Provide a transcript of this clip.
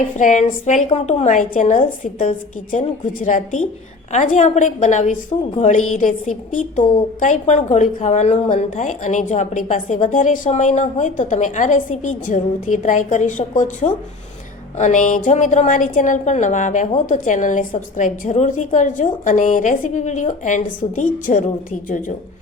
Friends, welcome to my channel Sheetal's Kitchen Gujarati. આજે આપણે બનાવીશું ગળી રેસીપી. તો કંઈ પણ ગળ્યું ખાવાનું મન થાય અને જો આપણી પાસે વધારે સમય ન હોય તો તમે આ રેસીપી જરૂરથી ટ્રાય કરી શકો છો. અને જો મિત્રો, મારી ચેનલ પર નવા આવ્યા હો તો ચેનલને સબસ્ક્રાઈબ જરૂરથી કરજો અને recipe video and સુધી જરૂરથી જોજો.